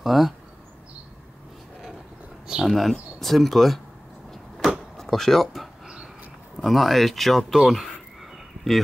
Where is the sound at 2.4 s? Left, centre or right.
Centre.